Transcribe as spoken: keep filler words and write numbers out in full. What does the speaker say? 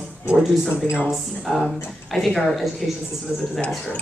or do something else. Um, I think our education system is a disaster.